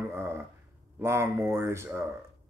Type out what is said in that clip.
Lawnmowers,